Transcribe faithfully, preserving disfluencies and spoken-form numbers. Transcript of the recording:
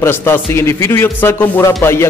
Prestasi individu Yotsakon Burapha yang